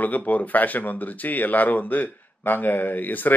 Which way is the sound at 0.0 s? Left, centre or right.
Left.